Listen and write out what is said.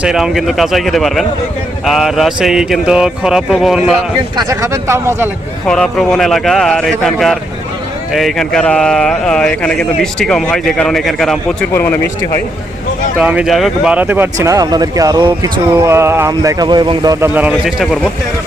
রাজশাহীর আম কিন্তু কাঁচাই খেতে পারবেন। আর রাজশাহী কিন্তু খরাপ্রবণ কাঁচা খাবেন তাও মজা লাগবে। খরাপ্রবণ এলাকা। আর এখানে কিন্তু বৃষ্টি কম হয়, যে কারণে এখানকার আম প্রচুর পরিমাণে মিষ্টি হয়। তো আমি যাই হোক বাড়াতে পারছি না, আপনাদেরকে আরও কিছু আম দেখাবো এবং দরদাম জানানোর চেষ্টা করব।